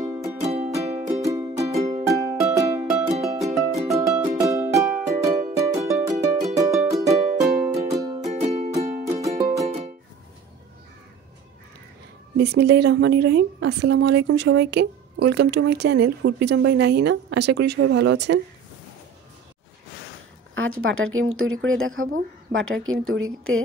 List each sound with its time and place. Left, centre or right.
0.4 s music: right
1.2 s music: centre
1.8 s music: right
2.0 s music: centre
8.3 s music: right
9.4 s music: centre
12.4 s speech: right
20.5 s speech: right